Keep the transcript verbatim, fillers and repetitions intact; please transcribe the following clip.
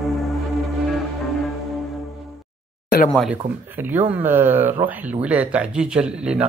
السلام عليكم. اليوم نروح لولاية تاع جيجل.